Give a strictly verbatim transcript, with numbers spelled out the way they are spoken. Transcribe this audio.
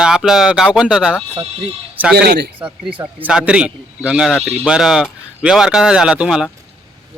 आपलं गाव कोणतं दादा? सात्री. साक्री. सात्री, सात्री. सात्री, गंगा सात्री. बरं, व्यवहार कसा झाला तुम्हाला?